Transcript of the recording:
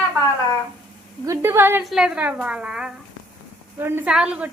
బాలా. గుడ్డు పగలట్లేదురా బాలా, 2 సార్లు.